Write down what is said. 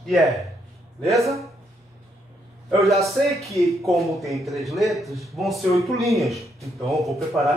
e R. Beleza? Eu já sei que, como tem três letras, vão ser 8 linhas. Então, eu vou preparar.